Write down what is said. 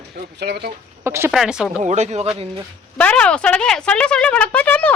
ಪಕ್ಷಿ ಪ್ರಾಣಿ ಸೌಂಡು. ಓಡೋಯ್ತು ಇವಾಗ ಹಿಂದೆ. ಬಾರ ಸೊಳಗೆ, ಸೊಳ್ಳೆ ಸೊಳ್ಳೆ ಒಳಗ್ ಬಾ.